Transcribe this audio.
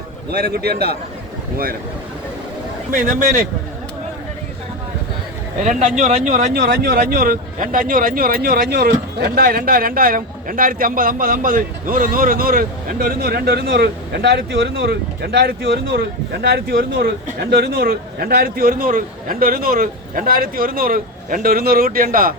3000 കുട്ടിയുണ്ടാ? 3000. നെമ്മേനെ രണ്ട് 500 500 500 500 500 രണ്ട് 500 500 500 500 2000 2000 2000 2050 50 50 100 100 100 രണ്ട് 100 രണ്ട് 100 2100 2100 2100 2100 രണ്ട് 100 2100 2100 രണ്ട് 100 2100 രണ്ട് 100 കൂട്ടിയുണ്ടാ?